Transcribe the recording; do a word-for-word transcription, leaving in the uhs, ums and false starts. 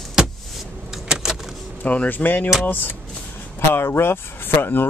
Owner's manuals, power roof, front and